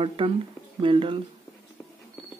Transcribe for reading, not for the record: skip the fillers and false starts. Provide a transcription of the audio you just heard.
Merton Meldal.